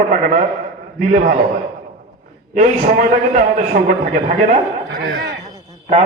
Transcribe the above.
টাকাটা দিলে ভালো হয়। এই সময়টা কিন্তু আমাদের সংকট থাকে, থাকে না?